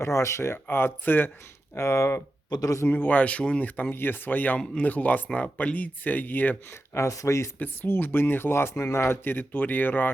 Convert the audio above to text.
Раші, а це подразуміває, що у них там є своя негласна поліція, є свої спецслужби негласні на території.